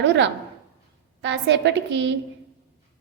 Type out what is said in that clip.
రామ్. కాసేపటికి.